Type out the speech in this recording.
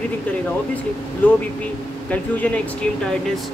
Breathing करेगा obviously. Low BP, confusion, extreme tiredness.